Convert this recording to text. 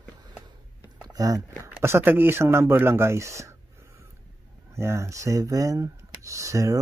Yan. Basta tag-iisang number lang guys. Yan. 7, 0.